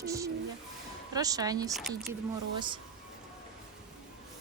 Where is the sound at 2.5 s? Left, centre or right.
Centre.